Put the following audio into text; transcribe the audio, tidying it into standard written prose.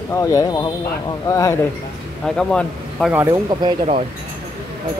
Vậy mà không được. Cảm ơn. Thôi ngồi đi uống cà phê cho rồi.